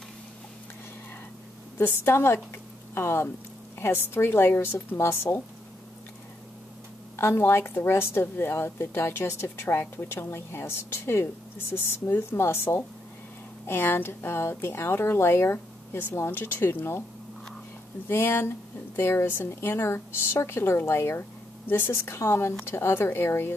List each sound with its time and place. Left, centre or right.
1.8 s a woman's voice: left
7.2 s a woman's voice: left
18.0 s a woman's voice: left